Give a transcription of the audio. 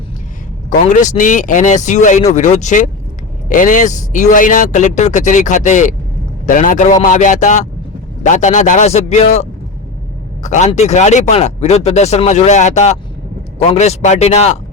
કોંગ્રેસની એનએસયુઆઈનો વિરોધ છે. એનએસયુઆઈના કલેક્ટર કચેરી ખાતે ધરણા કરવામાં આવ્યા હતા. દાંતાના ધારાસભ્ય કાંતિ ખરાડી પણ વિરોધ પ્રદર્શનમાં જોડાયા હતા. કોંગ્રેસ પાર્ટીના.